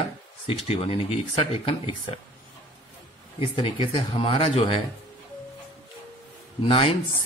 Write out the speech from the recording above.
61, यानी कि 61 एकन 61। इस तरीके से हमारा जो है 9।